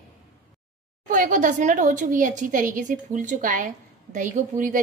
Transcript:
पोहे को 10 मिनट हो चुकी है, अच्छी तरीके से फूल चुका है। दही को पूरी तरीके।